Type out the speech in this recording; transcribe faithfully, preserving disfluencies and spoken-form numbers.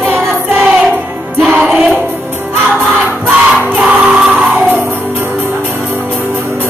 And I say, Daddy, I like black guys.